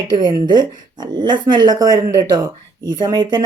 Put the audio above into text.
വെന്ത് നല്ല സ്മെല്ലൊക്കെ വരുന്നുണ്ട് കേട്ടോ. ഈ സമയത്ത് തന്നെ.